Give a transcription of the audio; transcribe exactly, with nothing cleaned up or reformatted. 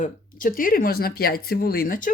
чотири, можна п'ять цибулиночок.